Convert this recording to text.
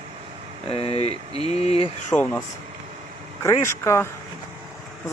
І що в нас? Кришка.